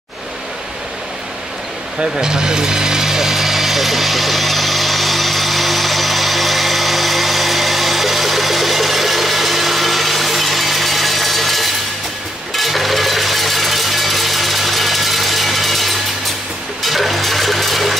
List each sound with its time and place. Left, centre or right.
2.0 s power tool: right; by 11.7 s centre
12.5 s a sound: centre
16.8 s water: centre